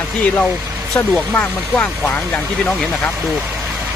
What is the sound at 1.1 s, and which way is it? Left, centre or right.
Speech, centre.